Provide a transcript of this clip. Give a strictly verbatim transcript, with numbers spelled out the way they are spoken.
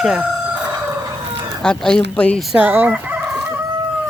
Siya. At ayun pa isa, oh.